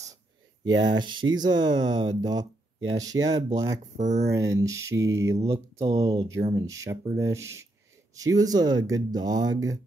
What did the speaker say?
Yeah, she's a dog. Yeah, she had black fur and she looked a little German Shepherdish. She was a good dog.